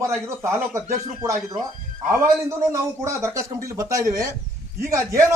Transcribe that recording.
ಆಗಿದ್ರು, ತಾಲೂಕು ಅಧ್ಯಕ್ಷರು ಕೂಡ ಆಗಿದ್ರು. ಆವಾಗಲಿಂದನೂ ನಾವು ಕೂಡ ದರ್ಖಾಸ್ತು ಕಮಿಟಿಲಿ ಬರ್ತಾ ಇದೀವಿ. ಈಗ ಅದೇನೋ.